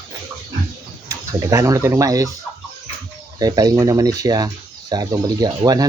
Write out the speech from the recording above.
So daghanon na ito ng mais. Kay paingon naman ni siya sa atong baligya. 100.